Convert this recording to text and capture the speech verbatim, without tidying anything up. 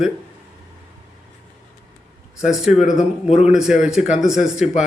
சஷ்டி விரதம் முருகனை சேவிச்சு கந்த சஷ்டி பா.